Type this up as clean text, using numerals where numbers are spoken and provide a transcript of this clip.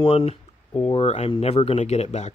One, or I'm never going to get it back.